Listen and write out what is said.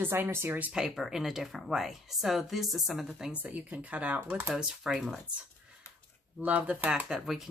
Designer Series paper in a different way. So this is some of the things that you can cut out with those framelits. Love the fact that we can